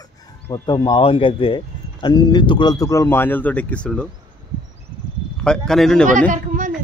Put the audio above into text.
మొత్తం మావానికి అయితే అన్ని తుకుడలు తుకుడలు మాంజలతో ఎక్కిస్తుండు. కానీ ఏంటండి ఇవన్నీ?